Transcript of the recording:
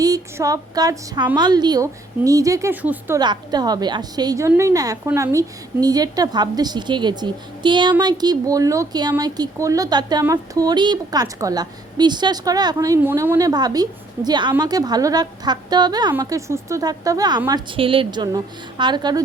সব কাজ সামাল দিয়েও নিজেকে সুস্থ রাখতে হবে। আর সেই জন্যই না এখন আমি নিজেরটা ভাবতে শিখে গেছি। কে আমায় কী বললো, কে আমায় কী করলো, তাতে আমার থোড়ি কাঁচকলা। বিশ্বাস করো, এখন আমি মনে মনে ভাবি যে আমাকে ভালো থাকতে হবে, আমাকে সুস্থ থাকতে হবে আমার ছেলের জন্য, আর কারোর।